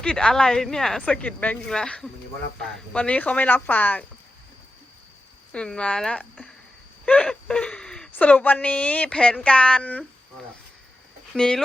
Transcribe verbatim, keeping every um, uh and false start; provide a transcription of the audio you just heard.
กิดอะไรเนี่ยสะกิดแบงค์อีกแล้ว มันนี้ว่ารับปาก วันนี้เขาไม่รับฝากอืมมาแล้ว สรุปวันนี้แผนการ พอแล้ว หนี